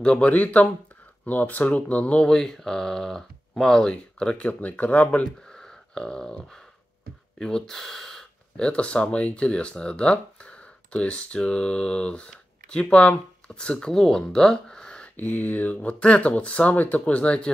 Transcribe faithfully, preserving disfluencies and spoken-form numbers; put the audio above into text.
Габаритам, но абсолютно новый а, малый ракетный корабль. А, и вот это самое интересное, да? То есть, э, типа циклон, да? И вот это вот самый такой, знаете,